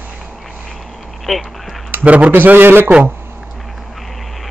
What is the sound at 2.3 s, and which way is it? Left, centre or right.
Speech, right.